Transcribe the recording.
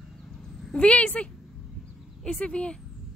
Viens ici. Ici, viens.